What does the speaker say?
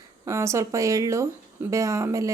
ಸ್ವಲ್ಪ ಎಳ್ಳು, ಆಮೇಲೆ.